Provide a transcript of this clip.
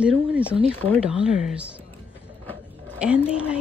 Little one is only $4. And they like.